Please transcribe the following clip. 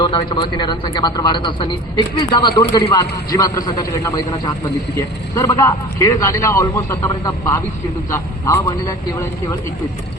2 धावेच्या मदतीने रन संख्या मात्र वाढत असताना 21 धावा, 2 गडी बाद, जी मात्र सध्याच्या घडीला मैदानाच्या आतमधली स्थिती आहे. सर बघा, खेळ झालेला ऑलमोस्ट आतापर्यंत 22 चेंडूंचा, धावा बनलेल्या केवळ आणि केवळ 21.